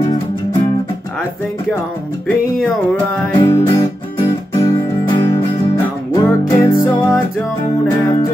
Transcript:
I think I'll be alright. I'm working so I don't have to.